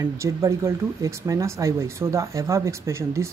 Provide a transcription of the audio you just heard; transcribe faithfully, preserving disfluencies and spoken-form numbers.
And z bar equal to x minus iy. So the above expression, this.